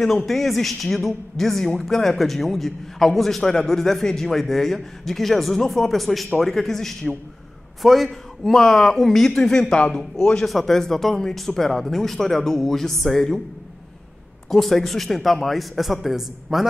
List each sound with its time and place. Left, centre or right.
0.0 s a woman's voice: centre
10.4 s speech: centre
14.5 s a woman's voice: centre